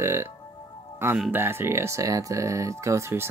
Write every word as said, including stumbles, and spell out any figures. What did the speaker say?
On that three D S, I had to go through some.